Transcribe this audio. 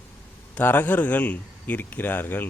தரகர்கள் இருக்கிறார்கள்.